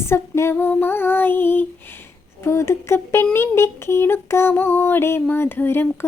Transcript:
സ്വപ്നവുമായി പുതുക്ക പെണ്ണിന്റെ കിണുക്കമോടെ മധുരം.